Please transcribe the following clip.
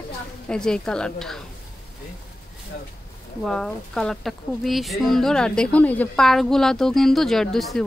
এই যে এই কালারটা, ওয়াও, কালারটা খুবই সুন্দর। আর দেখুন এই যে পাড়গুলাতেও কিন্তু জারদৌসি।